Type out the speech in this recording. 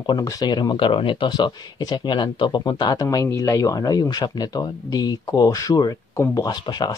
Kung gusto niyo rin magkaroon nito. So, i-check nyo lang to. Papunta atang Maynila yung shop nito. Di ko sure kung bukas pa siya.